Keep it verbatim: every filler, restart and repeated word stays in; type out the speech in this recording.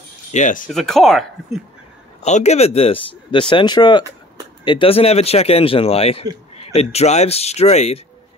Yes. It's a car. I'll give it this. The Sentra, it doesn't have a check engine light. It drives straight.